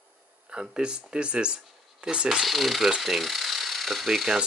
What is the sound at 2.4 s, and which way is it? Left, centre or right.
Speech, centre.